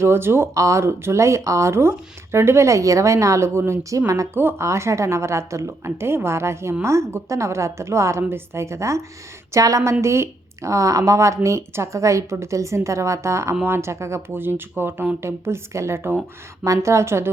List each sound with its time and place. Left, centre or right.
0.0 s a woman's voice: right
0.5 s speech: right
3.7 s speech: right
4.4 s speech: right
4.6 s a woman's voice: right
9.5 s speech: right
10.0 s a woman's voice: right
14.3 s a woman's voice: right